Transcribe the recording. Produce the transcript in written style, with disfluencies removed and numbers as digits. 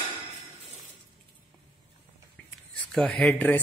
इसका head rest.